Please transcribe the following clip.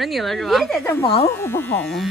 着你了是吧？别在这忙活不好吗？